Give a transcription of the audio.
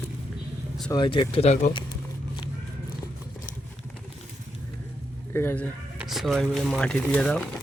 সবাই দেখতে থাকো, ঠিক আছে? সবাই মিলে মাটি দিয়ে দাও।